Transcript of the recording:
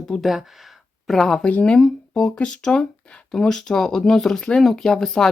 Буде правильним поки що, тому що одну з рослинок я висаджую.